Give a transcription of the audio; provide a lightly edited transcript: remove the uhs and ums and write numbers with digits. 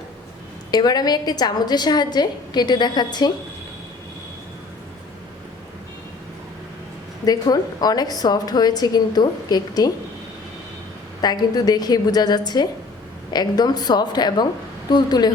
এবার আমি একটি চামচের সাহায্যে কেটে দেখাচ্ছি। দেখুন, অনেক সফট হয়েছে কিন্তু কেকটি, তা কিন্তু দেখেই বোঝা যাচ্ছে একদম সফট এবং তুলতুলে।